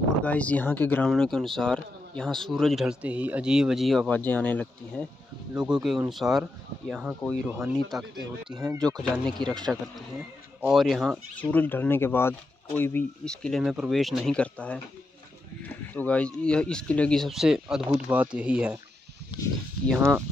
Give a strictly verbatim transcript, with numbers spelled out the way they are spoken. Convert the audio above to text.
और गाइस, यहाँ के ग्रामीणों के अनुसार यहाँ सूरज ढलते ही अजीब अजीब आवाज़ें आने लगती हैं। लोगों के अनुसार यहाँ कोई रूहानी ताकतें होती हैं जो खजाने की रक्षा करती हैं और यहाँ सूरज ढलने के बाद कोई भी इस किले में प्रवेश नहीं करता है। तो गाइस, यह इस किले की सबसे अद्भुत बात यही है। यहाँ।